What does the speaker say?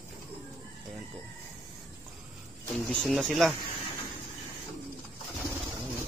Ayan po. Kondisyon na sila.